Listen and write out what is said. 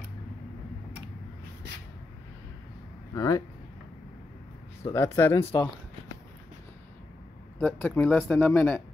All right, so that's that install. That took me less than a minute.